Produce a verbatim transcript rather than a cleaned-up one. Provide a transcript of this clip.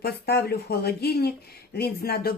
Поставлю в холодильник, він знадобиться.